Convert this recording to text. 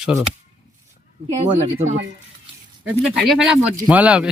সরো। ময়লা।